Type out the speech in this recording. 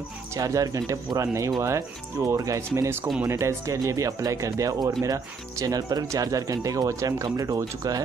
4000 घंटे पूरा नहीं हुआ है। और गाइस मैंने इसको मोनेटाइज के लिए भी अप्लाई कर दिया और मेरा चैनल पर 4000 घंटे का watch time complete हो चुका है।